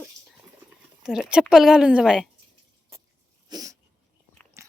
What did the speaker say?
तर चप्पल घालून जा बाय.